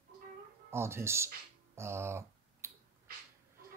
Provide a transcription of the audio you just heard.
On his.